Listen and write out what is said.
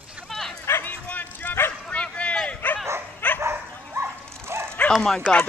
Oh my God.